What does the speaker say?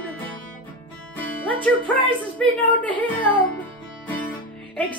Let your praises be known to him.